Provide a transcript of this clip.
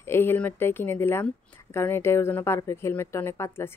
এই হেলমেটটাই কিনে দিলাম, কারণ এটাই ওর জন্য পারফেক্ট। হেলমেটটা অনেক পাতলা ছিল।